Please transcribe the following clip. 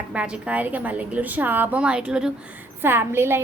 Magic ആയിരിക്കാം, അല്ലെങ്കിൽ ഒരു ശാപമായിട്ടുള്ളൊരു ഫാമിലി ലൈൻ.